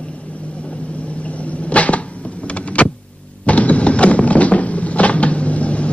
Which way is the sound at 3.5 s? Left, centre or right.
Left.